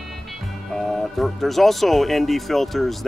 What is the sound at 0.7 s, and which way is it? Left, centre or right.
Speech, centre.